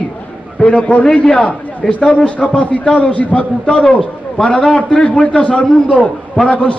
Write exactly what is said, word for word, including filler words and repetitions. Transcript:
Pero con ella estamos capacitados y facultados para dar tres vueltas al mundo, para conseguir.